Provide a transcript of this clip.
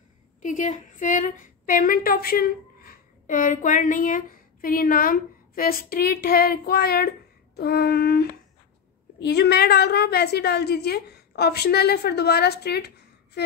ठीक है। फिर payment option required नहीं है। फिर ये नाम, फिर स्ट्रीट है रिक्वायर्ड, तो हम ये जो मैं डाल रहा हूँ वैसे ही डाल दीजिए, ऑप्शनल है। फिर दोबारा स्ट्रीट, फिर।